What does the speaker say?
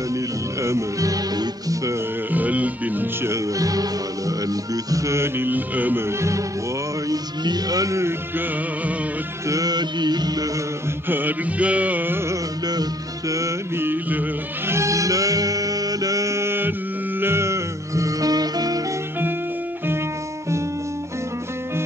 الأمل، وكفاية قلبي انشغل على قلبي خالي الأمل، وعايزني أرجع تاني، لا أرجع لك تاني، لا لا لا لا.